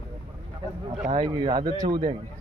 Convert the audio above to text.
आता आहे की आदतचं उद्या आहे.